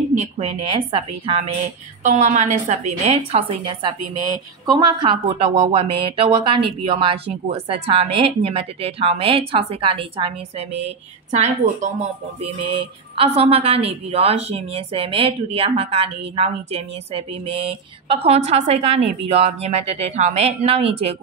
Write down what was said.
နှစ်ခွဲနဲ့ဆက်ပေးထားမယ်။သုံးလမနဲ့ဆက်ပေးမယ်။6စိတ်နဲ့ဆက်ပေးမယ်။ကုန်းမခါကိုတဝက်ဝက်မယ်။တဝက်ကနေပြီးတော့မှရင်ကိုအဆက်ချမယ်။မြင်မတက်တက်ထောင်မယ်။6စိတ်ကနေဂျိုင်းမြင့်ဆွဲမယ်။ဂျိုင်းကို3ပုံပုံပေးမယ်။အောက်ဆုံးမှတ်ကနေပြီးတော့ရင်မြင့်ဆွဲမယ်။ဒုတိယမှတ်ကနေနောက်ရင်ကျဲမြင့်ဆွဲပေးမယ်။ပခုံး6စိတ်ကနေပြီးတော့မြင်မတက်တက်ထောင်မယ်။နောက်ရင်ကျဲ